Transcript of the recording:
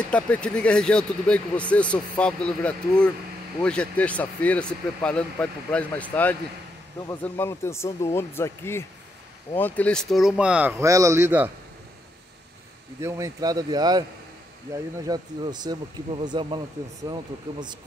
Itapetininga região, tudo bem com você? Eu sou o Fábio da Luviratur. Hoje é terça-feira, se preparando para ir para o Brás mais tarde. Estamos fazendo manutenção do ônibus aqui. Ontem ele estourou uma arruela ali e deu uma entrada de ar. E aí nós já trouxemos aqui para fazer a manutenção, trocamos.